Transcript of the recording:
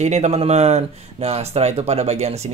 Sini teman-teman. Nah, setelah itu pada bagian sini.